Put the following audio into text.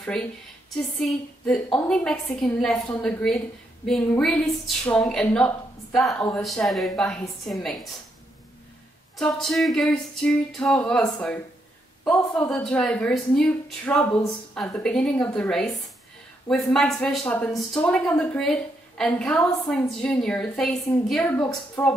Prix to see the only Mexican left on the grid being really strong and not that overshadowed by his teammate. Top 2 goes to Toro Rosso. Both of the drivers knew troubles at the beginning of the race, with Max Verstappen stalling on the grid and Carlos Sainz Jr. facing gearbox problems.